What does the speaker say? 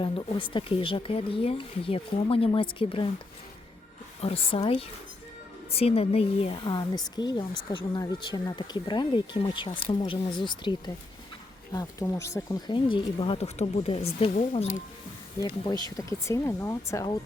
Ось такий жакет є, є Кома, німецький бренд, Орсай. Ціни не є низькі, я вам скажу, навіть ще на такі бренди, які ми часто можемо зустріти в тому ж секонд-хенді, і багато хто буде здивований, якби що такі ціни, але це.